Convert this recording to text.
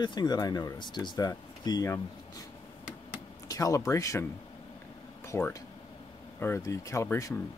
Thing that I noticed is that the calibration port, or the calibration